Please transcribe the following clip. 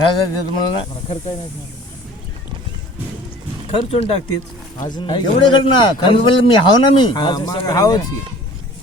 1000 देतो तुम्हाला ना. खर्चून टाकतेच. एवढे कर ना, कमी बोलले मी हाव ना मी. हा, मग हावच की.